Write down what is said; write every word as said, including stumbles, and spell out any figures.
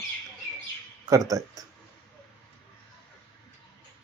करतायत.